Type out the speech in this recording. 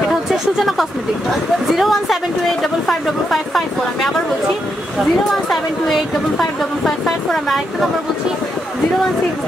এটা হচ্ছে সুজনা কসমেটিক্স, 01728555554। আমি আবার বলছি 01728555554। আমি আরেকটা নাম্বার বলছি 016।